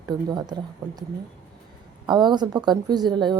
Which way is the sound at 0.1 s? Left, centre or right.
Centre.